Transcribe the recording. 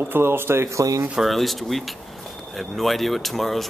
Hopefully it'll stay clean for at least a week. I have no idea what tomorrow's